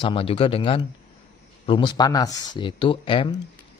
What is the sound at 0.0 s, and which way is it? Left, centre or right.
Speech, left.